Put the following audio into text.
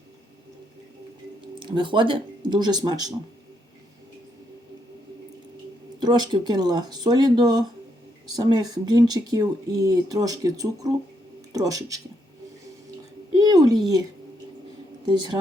Виходить дуже смачно. Трошки вкинула солі до самих блінчиків і трошки цукру, трошечки. І олії десь грам.